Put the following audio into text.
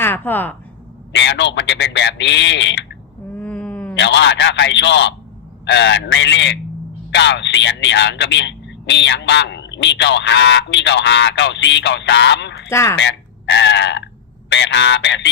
ค่ะพ่อ แนวโน้มมันจะเป็นแบบนี้ อืม แต่ว่าถ้าใครชอบในเลขเก้าเสียนเนี่ยมันก็มีหยังบ้าง มี95มี95 94 93 จ้า 8 85 84